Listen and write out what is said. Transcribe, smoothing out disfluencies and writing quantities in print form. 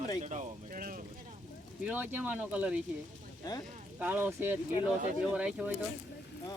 પીળો કેમ આનો કલર છે? કાળો છે, લીલો છે, તેવો રાખ્યો હોય તો.